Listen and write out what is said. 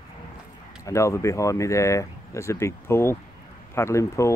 And over behind me there, there's a big pool, paddling pool.